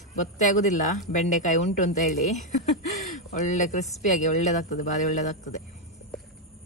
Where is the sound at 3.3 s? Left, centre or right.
Left.